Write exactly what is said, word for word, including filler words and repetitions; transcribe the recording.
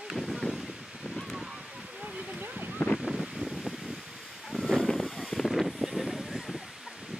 What have you been doing?